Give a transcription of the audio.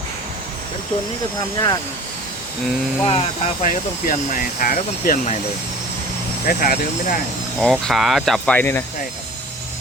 กันชนนี่ก็ทำยากนะ อืม ว่าตาไฟก็ต้องเปลี่ยนใหม่ขาก็ต้องเปลี่ยนใหม่เลยใช้ขาเดิมไม่ได้ อ๋อขาจับไฟนี่นะ ใช่ครับ